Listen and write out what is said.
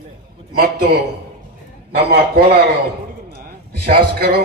ಮತ್ತು ನಮ್ಮ ಕೋಲಾರ ಶಾಸಕರು.